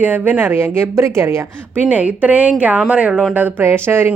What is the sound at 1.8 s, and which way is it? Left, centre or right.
A woman's voice, right.